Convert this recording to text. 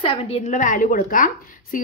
70 എന്നുള്ള വാല്യൂ കൊടുക്കാം.